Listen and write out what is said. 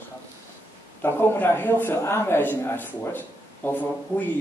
Dan komen daar heel veel aanwijzingen uit voort over hoe je